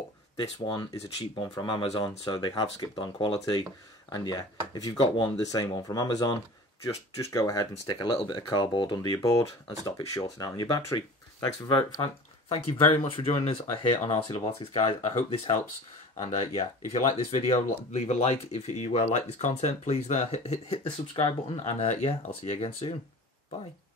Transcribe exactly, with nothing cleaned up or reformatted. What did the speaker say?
This one is a cheap one from Amazon, so they have skipped on quality. And yeah, if you've got one, the same one from Amazon, just, just go ahead and stick a little bit of cardboard under your board and stop it shorting out on your battery. Thanks for very, thank, thank you very much for joining us here on R C Robotics, guys. I hope this helps. And, uh, yeah, if you like this video, leave a like. If you uh, like this content, please uh, hit, hit, hit the subscribe button. And, uh, yeah, I'll see you again soon. Bye.